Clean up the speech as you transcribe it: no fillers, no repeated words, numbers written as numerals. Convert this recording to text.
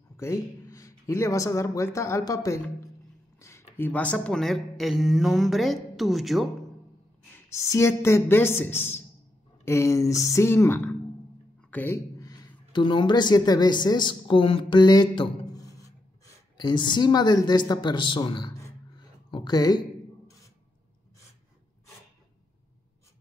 ¿Ok? Y le vas a dar vuelta al papel y vas a poner el nombre tuyo 7 veces encima, ¿ok? Tu nombre 7 veces completo encima del de esta persona, ¿ok?